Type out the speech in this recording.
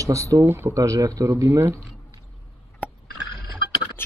Na stół, pokażę, jak to robimy.